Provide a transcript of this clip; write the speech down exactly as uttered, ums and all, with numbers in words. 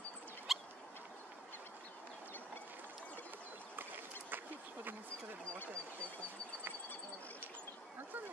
これもそれも。